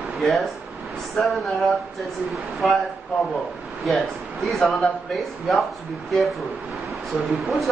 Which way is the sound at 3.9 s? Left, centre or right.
Centre.